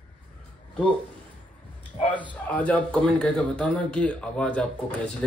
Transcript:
तो आज आप कमेंट करके बताना कि आवाज़ आपको कैसी लगी।